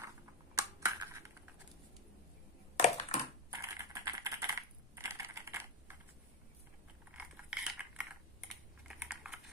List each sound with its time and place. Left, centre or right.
0.6 s computer keyboard: centre
2.8 s a sound: left
3.4 s typing: centre
7.1 s mechanisms: centre
8.8 s typing: centre